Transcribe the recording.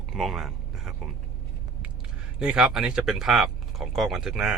มองหลังนะครับผม นี่ครับ อันนี้จะเป็นภาพของกล้องบันทึกหน้า